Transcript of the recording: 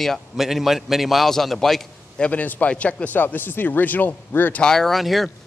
Many, many, many miles on the bike, evidenced by, check this out. This is the original rear tire on here.